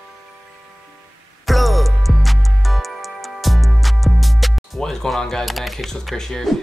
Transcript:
What is going on, guys? Man, Kicks with Krish here.